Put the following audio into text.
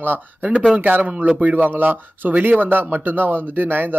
ரெண்டு பேரும் கேரவன் உள்ள போயிடுவாங்களாம். ஸோ வெளியே வந்தால் மட்டும்தான் வந்துட்டு நயன்தாரா.